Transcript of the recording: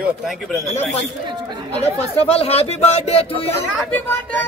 Thank you brother. First of all, happy birthday to you.